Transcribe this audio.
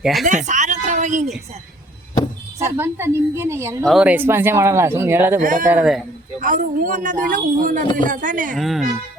ಅದೇ ಸಾರ್ ಹತ್ರ ಹೋಗಿ ಹಿಂಗೆ ಸರ್. ಸರ್, ಬಂತ ನಿಮ್ಗೇನೆ ಎರಡು. ಅವ್ರು ರೆಸ್ಪಾನ್ಸೇ ಮಾಡಲ್ಲ, ಸುಮ್ಮನೆ ಹೇಳೋದು ಬರತ್ತಾ ಇರೋದೆ. ಅವ್ರು ಹ್ಞೂ ಅನ್ನೋದು ಇಲ್ಲ, ಹ್ಞೂ ಅನ್ನೋದು ಇಲ್ಲ ತಾನೇ. ಹ್ಞೂ.